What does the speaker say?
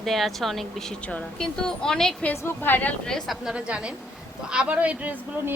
দেয়া আছে অনেক বেশি চড়া। কিন্তু অনেক Facebook viral dress আপনারা জানেন। তো আবারও এই ড্রেসগুলো নিয়ে।